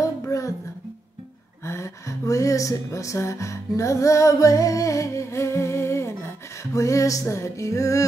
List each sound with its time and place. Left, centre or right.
0.2 s music: left
1.6 s speech: left